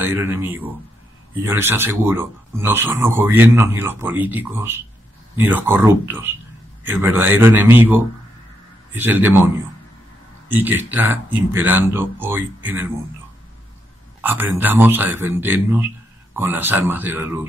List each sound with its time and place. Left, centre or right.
0.0 s speech: centre
10.5 s speech: centre
14.2 s speech: centre